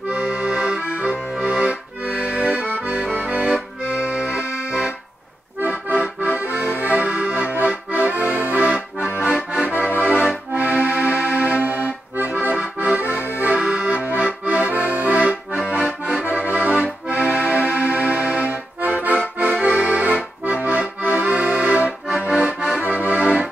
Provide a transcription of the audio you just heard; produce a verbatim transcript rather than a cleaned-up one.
(no speech)